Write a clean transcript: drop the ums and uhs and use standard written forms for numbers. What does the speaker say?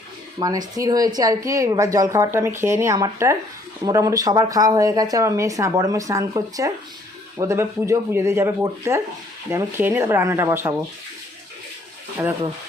মানে স্থির হয়েছে আর কি। এবার জলখাবারটা আমি খেয়ে নিই। আমারটার মোটামুটি সবার খাওয়া হয়ে গেছে। আমার মেয়ে বড় মেয়ে স্নান করছে, ও দেবে পুজো, পুজো দিয়ে যাবে পড়তে। দিয়ে আমি খেয়ে নিই, তারপর রান্নাটা বসাবো। আর দেখো।